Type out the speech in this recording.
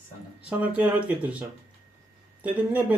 Sana. Sana kıyafet getireceğim. Dedim ne.